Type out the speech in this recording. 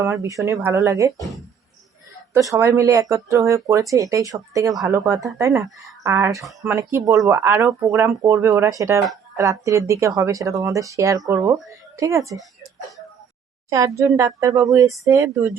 আমার ভীষণই ভালো লাগে। তো সবাই মিলে একত্র হয়ে করেছে, এটাই সব থেকে ভালো কথা, তাই না? আর মানে কি বলবো, আরও প্রোগ্রাম করবে ওরা, সেটা রাত্রির দিকে হবে, সেটা তোমাদের শেয়ার করব, ঠিক আছে? চারজন ডাক্তারবাবু এসছে, দুজন।